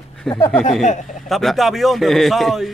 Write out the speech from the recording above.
Está pintado avión de rosado y...